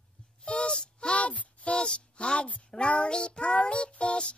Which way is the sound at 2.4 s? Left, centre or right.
Left.